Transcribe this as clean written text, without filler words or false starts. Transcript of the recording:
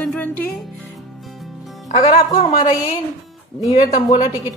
20। अगर आपको हमारा ये new year tambola ticket.